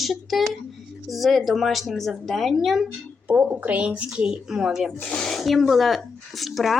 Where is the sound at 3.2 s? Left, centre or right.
Right.